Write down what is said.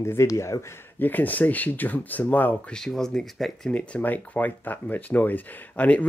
The video, you can see she jumps a mile because she wasn't expecting it to make quite that much noise, and it